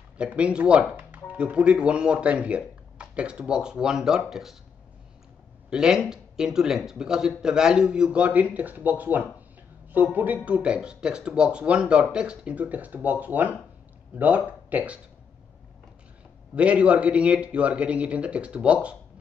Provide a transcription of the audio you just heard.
That means what? You put it one more time here, text box 1 dot text, length into length, because it's the value you got in text box 1. So put it two times, text box 1 dot text into text box 1 dot text. Where you are getting it? You are getting it in the text box.